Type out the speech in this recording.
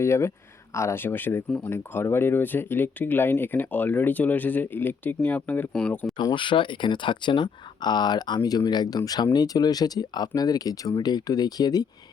যাবে। আর আশেপাশে দেখুন অনেক ঘরবাড়ি রয়েছে। ইলেকট্রিক লাইন এখানে অলরেডি চলে এসেছে। ইলেকট্রিক নিয়ে আপনাদের কোনো রকম সমস্যা এখানে থাকছে না। আর আমি জমির একদম সামনেই চলে এসেছি, আপনাদেরকে জমিটা একটু দেখিয়ে দিই।